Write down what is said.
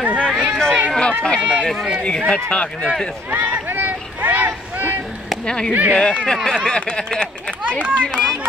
You got talking to this one. Now you're dead. You know, I'm